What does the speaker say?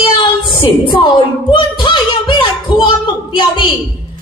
现在本太爷欲来看问了你。